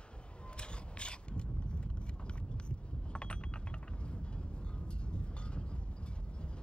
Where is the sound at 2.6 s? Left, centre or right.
Left.